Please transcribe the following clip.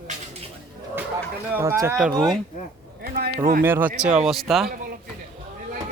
এটা হচ্ছে একটা রুম, রুমের হচ্ছে অবস্থা।